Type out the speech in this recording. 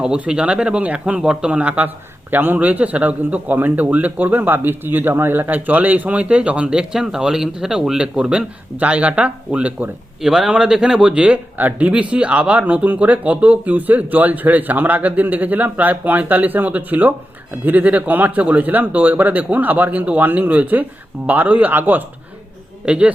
অবশ্যই জানাবেন। এবং এখন বর্তমানে আকাশ কেমন রয়েছে সেটাও কিন্তু কমেন্টে উল্লেখ করবেন, বা বৃষ্টি যদি আপনার এলাকায় চলে এই সময়তে যখন দেখছেন তাহলে কিন্তু সেটা উল্লেখ করবেন, জায়গাটা উল্লেখ করে। এবারে আমরা দেখে নেব যে ডিবিসি আবার নতুন করে কত কিউসেক জল ছেড়েছে। আমরা আগের দিন দেখেছিলাম প্রায় 45-এর মতো ছিল, ধীরে ধীরে কমাচ্ছে বলেছিলাম। তো এবারে দেখুন আবার কিন্তু ওয়ার্নিং রয়েছে 12ই আগস্ট, এই যে।